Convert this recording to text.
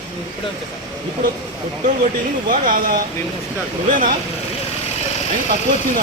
ఇప్పుడు కొట్టింది నువ్వా కాదా? నువ్వేనా? అయినా తక్కువ వచ్చిందా?